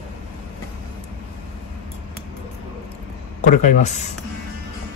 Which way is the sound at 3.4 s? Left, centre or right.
Left.